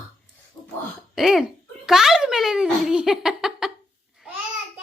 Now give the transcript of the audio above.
ஏ, காலுக்கு மேலே இருக்கிறீங்க.